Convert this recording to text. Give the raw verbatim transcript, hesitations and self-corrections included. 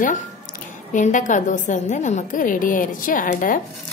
வெண்டைக்காய் தோசை வந்து நமக்கு ரெடி ஆயிடுச்சு. அடை.